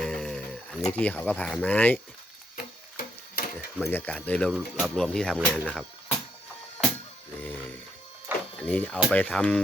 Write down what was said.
อันนี้พี่เขาก็ผ่าไม้ บรรยากาศโดยรวมที่ทำงานนะครับ นี่ อันนี้เอาไปทำ